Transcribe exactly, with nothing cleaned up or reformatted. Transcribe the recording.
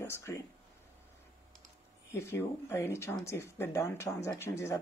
Your screen. If you by any chance, if the done transactions is